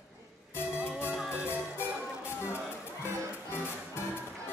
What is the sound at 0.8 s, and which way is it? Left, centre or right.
Music, left.